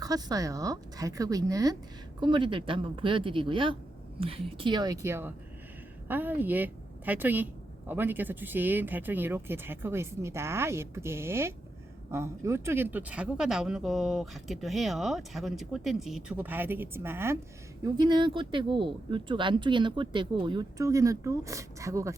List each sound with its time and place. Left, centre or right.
0.0 s speech: centre